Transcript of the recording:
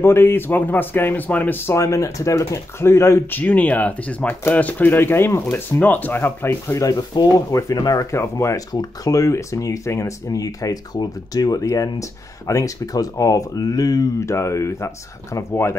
Buddies, welcome to Mass Games. My name is Simon. Today we're looking at Cluedo Junior. This is my first Cluedo game. Well, it's not. I have played Cluedo before, or if you're in America, I'm aware it's called Clue. It's a new thing, and in the UK it's called the Do at the end. I think it's because of Ludo. That's kind of why.